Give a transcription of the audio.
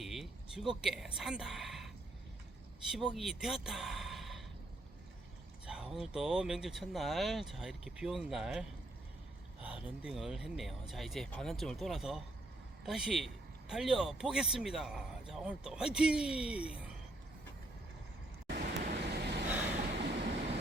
즐겁게 산다. 10억이 되었다. 자, 오늘 또 명절 첫날, 자, 이렇게 비 오는 날 런딩을 했네요. 자, 이제 반환점을 돌아서 다시 달려 보겠습니다. 자, 오늘 또 화이팅!